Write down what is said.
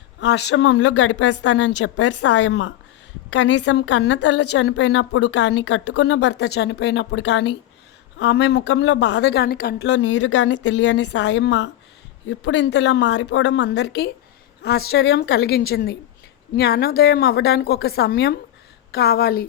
ఆశ్రమంలో గడిపేస్తానని చెప్పారు సాయమ్మ. కనీసం కన్నతల్లి చనిపోయినప్పుడు కానీ, కట్టుకున్న భర్త చనిపోయినప్పుడు కానీ ఆమె ముఖంలో బాధ కానీ కంట్లో నీరు కానీ తెలియని సాయమ్మ ఇప్పుడు ఇంతలా మారిపోవడం అందరికీ ఆశ్చర్యం కలిగించింది. జ్ఞానోదయం అవ్వడానికి ఒక సమయం కావాలి.